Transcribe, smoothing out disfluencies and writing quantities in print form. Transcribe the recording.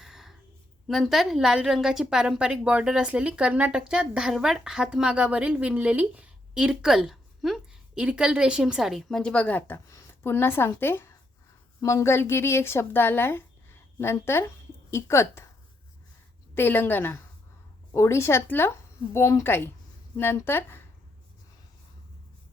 नंतर लाल रंगाची पारंपरिक बॉर्डर असलेली कर्नाटकच्या धारवाड हातमागावरील विणलेली इरकल रेशीम साडी. म्हणजे बघा, आता पुन्हा सांगते, मंगलगिरी एक शब्द आला आहे, नंतर इकत तेलंगणा, ओडिशातलं बोमकाई, नंतर.